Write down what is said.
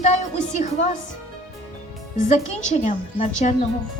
Вітаю усіх вас з закінченням навчального